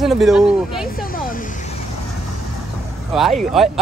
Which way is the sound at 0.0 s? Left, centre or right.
Centre.